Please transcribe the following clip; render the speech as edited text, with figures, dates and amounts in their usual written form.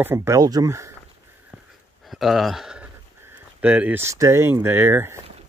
From Belgium that is staying there.